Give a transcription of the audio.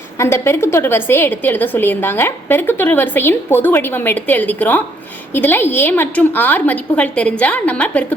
அந்த பெருக்குத்தொடர் வரிசையை எடுத்து எழுத சொல்லியிருந்தாங்க. பெருக்குத்தொடர் வரிசையின் பொது வடிவம் எடுத்து எழுதிக்கிறோம். இதில் ஏ மற்றும் ஆர் மதிப்புகள் தெரிஞ்சால் நம்ம பெருக்கு